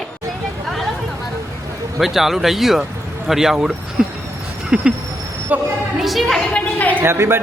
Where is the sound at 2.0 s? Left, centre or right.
Centre.